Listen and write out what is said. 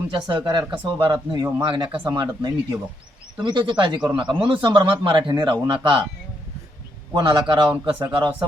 तुमच्या सहकार्यावर कसं उभा राहत नाही, हो मागण्या कसा मांडत नाही मी ते बघतो. तुम्ही त्याची काळजी करू नका. म्हणून संभ्रमात मराठ्याने राहू नका. कोणाला करावं आणि कसं करावं.